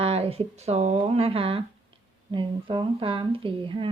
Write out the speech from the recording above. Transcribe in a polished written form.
12นะคะ 1 2 3 4 5